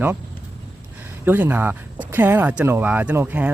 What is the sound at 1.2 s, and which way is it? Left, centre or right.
Speech, right.